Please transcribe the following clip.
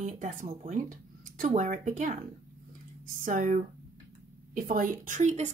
Decimal point to where it began. So if I treat this